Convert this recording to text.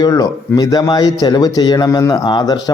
മിതമായി ചെലവ് ചെയ്യണമെന്ന് ആദർശം.